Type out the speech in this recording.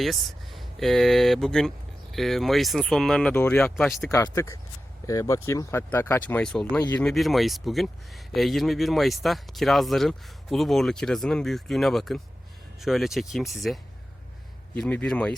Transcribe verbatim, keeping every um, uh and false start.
Mayıs. Ee, bugün e, Mayıs'ın sonlarına doğru yaklaştık artık. Ee, bakayım hatta kaç Mayıs olduğuna. yirmi bir Mayıs bugün. Ee, yirmi bir Mayıs'ta kirazların, Uluborlu kirazının büyüklüğüne bakın. Şöyle çekeyim size. yirmi bir Mayıs.